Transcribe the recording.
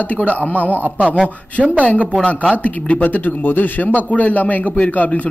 கார்த்திகோட அம்மாவும் அப்பாவும் ஷெம்பா எங்க போனா, கார்த்திக் இப்படி பத்துட்டு இருக்கும்போது ஷெம்பா கூட இல்லாம எங்க போயிருக்கா அப்படின்னு சொல்லி.